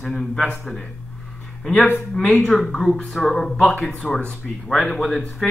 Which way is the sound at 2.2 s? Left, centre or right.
Left.